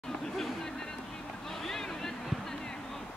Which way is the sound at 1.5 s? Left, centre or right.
Centre.